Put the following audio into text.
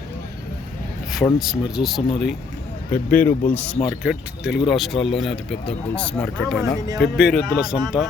Funds మీరు చూస్తున్నది Pebbair bulls market, Telugu రాష్ట్రాల్లోనే అతిపెద్ద బుల్స్ మార్కెట్ అయిన పెబ్బేరు ఎద్దుల సంత.